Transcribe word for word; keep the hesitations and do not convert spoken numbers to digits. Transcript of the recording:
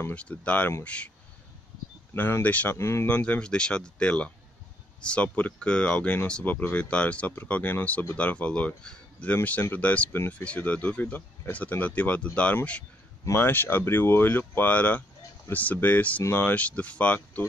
De darmos, nós não, deixa, não devemos deixar de tê-la só porque alguém não soube aproveitar, só porque alguém não soube dar valor. Devemos sempre dar esse benefício da dúvida, essa tentativa de darmos, mas abrir o olho para perceber se nós de facto.